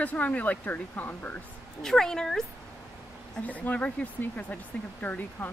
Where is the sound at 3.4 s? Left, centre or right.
Left.